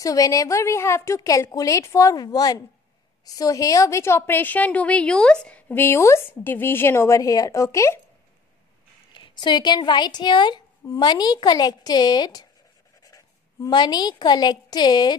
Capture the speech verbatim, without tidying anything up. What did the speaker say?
So whenever we have to calculate for one, so here which operation do we use? We use division over here, okay? So you can write here money collected, money collected.